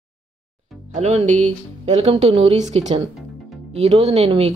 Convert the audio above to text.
Hello అండి, welcome to Noori's kitchen. ఈరోజు నేను మీకు